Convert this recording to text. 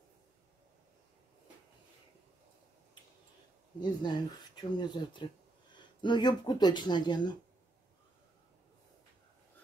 Не знаю, в чем я завтра. Ну, юбку точно одену.